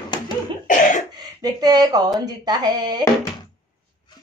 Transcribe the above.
देखते हैं कौन जीतता है।